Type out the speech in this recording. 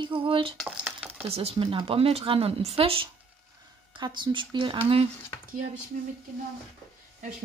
Geholt. Das ist mit einer Bommel dran und einem Fisch. Katzenspielangel. Die habe ich mir mitgenommen. Da habe ich